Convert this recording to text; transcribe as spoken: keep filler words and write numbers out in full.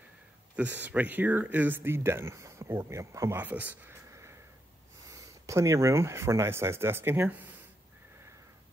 This right here is the den, or you know, home office. Plenty of room for a nice sized desk in here.